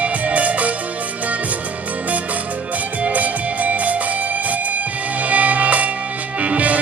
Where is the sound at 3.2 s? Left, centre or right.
Right.